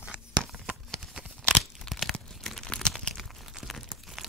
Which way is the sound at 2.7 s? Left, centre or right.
Centre.